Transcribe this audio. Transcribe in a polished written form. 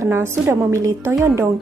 Karena sudah memilih Toyoondong.